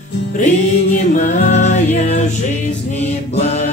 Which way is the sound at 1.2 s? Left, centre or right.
Left.